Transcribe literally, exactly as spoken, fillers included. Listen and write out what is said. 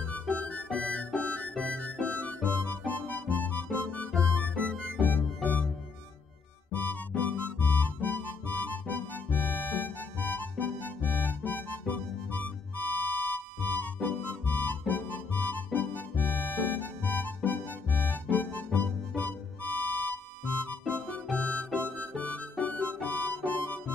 (no speech)